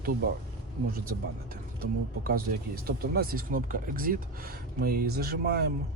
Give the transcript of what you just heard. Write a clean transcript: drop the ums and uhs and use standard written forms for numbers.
Ютуба можуть забанити. Тому показую, як є. Тобто в нас є кнопка Exit, ми її зажимаємо.